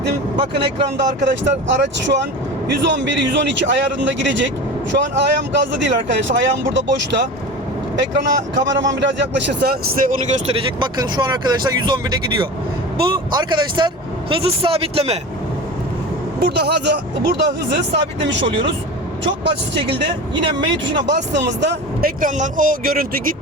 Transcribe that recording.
Bakın ekranda arkadaşlar, araç şu an 111-112 ayarında gidecek. Şu an ayağım gazda değil arkadaşlar. Ayağım burada boşta. Ekrana kameraman biraz yaklaşırsa size onu gösterecek. Bakın şu an arkadaşlar 111'de gidiyor. Bu arkadaşlar hızı sabitleme. Burada hızı sabitlemiş oluyoruz. Çok basit şekilde yine M tuşuna bastığımızda ekrandan o görüntü gitti.